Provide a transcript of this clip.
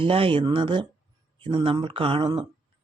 എന്നത് ഇന്ന് നമ്മൾ കാണുന്നു.